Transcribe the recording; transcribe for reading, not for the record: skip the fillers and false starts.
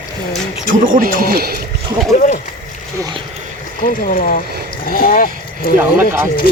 ছোট করি, ছোট ছোট করে। কোন ঝামেলা? আমরা কাজ।